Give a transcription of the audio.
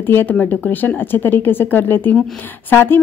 है तो मैं डेकोरेशन अच्छे तरीके से कर लेती हूँ। साथ ही।